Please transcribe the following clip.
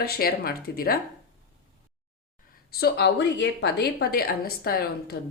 Share ಮಾಡ್ತಿದ್ದೀರಾ. So ಅವರಿಗೆ ಪದೇ ಪದೇ ಅನ್ನಿಸ್ತಾ ಇರುವಂಥದ್ದು.